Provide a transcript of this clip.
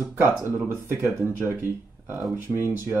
Cut a little bit thicker than jerky, which means you